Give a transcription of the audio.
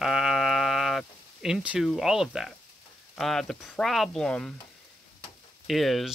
into all of that. The problem is